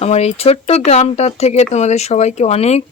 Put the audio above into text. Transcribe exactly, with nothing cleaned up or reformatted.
আমার এই ছোট্ট গ্রামটার থেকে তোমাদের সবাইকে অনেক।